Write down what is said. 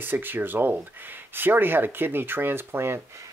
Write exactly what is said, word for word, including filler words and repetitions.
Six years old. She already had a kidney transplant.